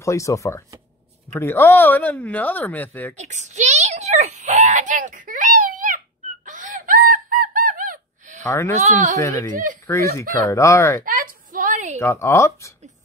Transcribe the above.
Play so far. Pretty. Oh, and another mythic. Exchange your hand and create. Harness Infinity. Crazy card. All right. That's funny. Got Opt.